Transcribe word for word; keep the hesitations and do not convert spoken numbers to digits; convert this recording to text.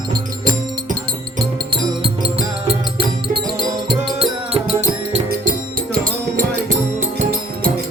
তোমায়।